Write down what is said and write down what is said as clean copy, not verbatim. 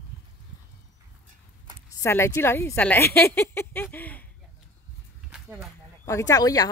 စးလဲၤစံၣ်လီၤ စးလဲၤ ပှၤကစၢ်အိၣ်ယၤ.